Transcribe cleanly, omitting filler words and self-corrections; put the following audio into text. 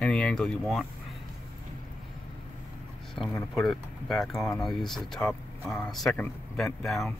Any angle you want. So I'm going to put it back on. I'll use the top second vent down.